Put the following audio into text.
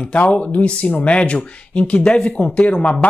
Do ensino médio, em que deve conter uma